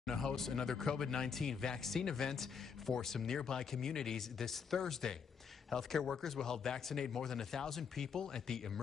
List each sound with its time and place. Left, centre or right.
0.0 s speech: centre